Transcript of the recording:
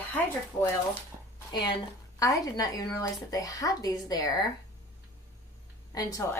Hydrofoil, and I did not even realize that they had these there until